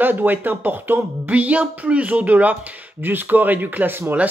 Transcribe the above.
Doit être important bien plus au-delà du score et du classement. La